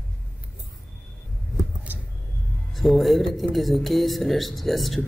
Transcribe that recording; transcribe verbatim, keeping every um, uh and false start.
So everything is okay. So let's just